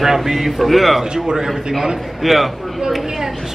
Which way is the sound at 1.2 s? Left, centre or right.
Centre.